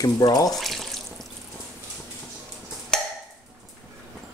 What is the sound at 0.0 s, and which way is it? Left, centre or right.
Speech, left.